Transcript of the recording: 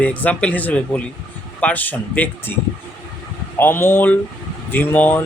Example হিসেবে বলি, person ব্যক্তি, অমল, বিমল।